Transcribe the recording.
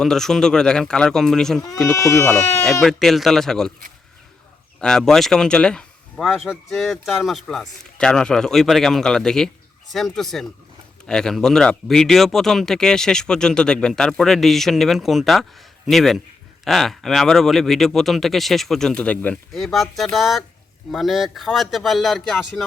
বন্ধুরা সুন্দর করে দেখেন, কালার কম্বিনেশন কিন্তু খুবই ভালো, একবারে তেলতালা ছাগল। বয়স কেমন চলে? বয়স হচ্ছে 4 মাস প্লাস। 4 মাস প্লাস। ওই পারে কেমন কালার দেখি? Same to same. এখন বন্ধুরা ভিডিও প্রথম থেকে শেষ পর্যন্ত দেখবেন, তারপরে ডিসিশন নেবেন কোনটা নেবেন। হ্যাঁ, আমি আবারও বলি, ভিডিও প্রথম থেকে শেষ পর্যন্ত দেখবেন। এই বাচ্চাটা মানে খাওয়াইতে পারলে আর কি 80।